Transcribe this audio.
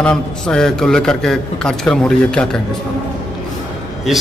को लेकर के कार्यक्रम हो रही है, क्या कहेंगे इस पर? इस।